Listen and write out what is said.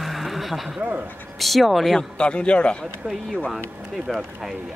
漂亮！打证件的。我特意往这边开一点。